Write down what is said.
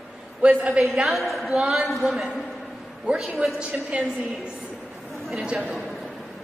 Was of a young blonde woman working with chimpanzees in a jungle.